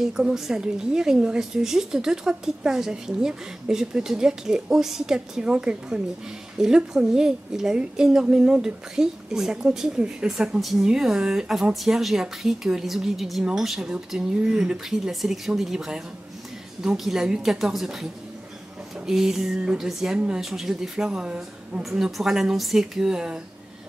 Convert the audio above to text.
J'ai commencé à le lire, il me reste juste 2-3 petites pages à finir, mais je peux te dire qu'il est aussi captivant que le premier. Et le premier, il a eu énormément de prix et ça continue. Et ça continue. Avant-hier, j'ai appris que Les Oubliés du Dimanche avaient obtenu le prix de la sélection des libraires. Donc il a eu 14 prix. Et le deuxième, Changer l'eau des fleurs, on ne pourra l'annoncer que